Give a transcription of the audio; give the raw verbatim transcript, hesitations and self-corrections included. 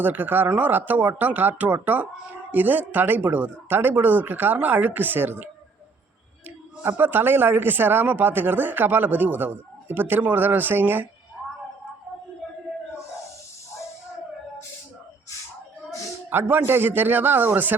அதற்கு காரணம் ரத்த ஓட்டம், காற்று ஓட்டம் இது தடைபடுவது. தடைபடுவதற்கு காரணம் அழுக்கு சேருதல். அப்போ தலையில் அழுக்கு சேராமல் பார்த்துக்கிறதுக்கு கபாலபதி உதவுது. இப்போ திரும்ப ஒரு தடவை செய்யுங்க. அட்வான்டேஜ் தெரிஞ்சால் தான் அதை ஒரு.